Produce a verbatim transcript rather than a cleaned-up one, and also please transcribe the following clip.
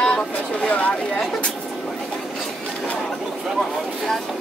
She'll be alright, yeah.